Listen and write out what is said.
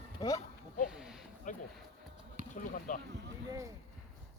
어? 아이고. 절로 간다.